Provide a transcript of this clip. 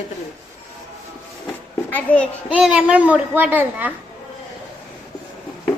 అది నేనేమన్నా మురికి పడ్డా?